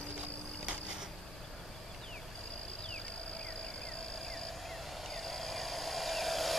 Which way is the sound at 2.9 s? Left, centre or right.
Left.